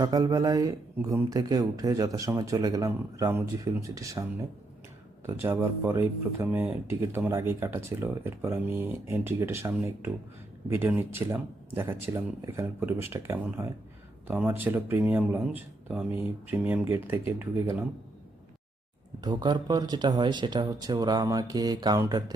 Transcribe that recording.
সকালবেলায় ঘুম থেকে উঠে যথাসময় চলে গেলাম রামোজি ফিল্ম সিটির সামনে। তো যাবার পরেই প্রথমে টিকিট তো আমার আগেই কাটা ছিল, এরপর আমি এন্ট্রি গেটের সামনে একটু ভিডিও নিচ্ছিলাম, দেখাচ্ছিলাম এখানের পরিবেশটা কেমন হয়। তো আমার ছিল প্রিমিয়াম লঞ্চ, তো আমি প্রিমিয়াম গেট থেকে ঢুকে গেলাম। ঢোকার পর যেটা হয় সেটা হচ্ছে ওরা আমাকে কাউন্টার।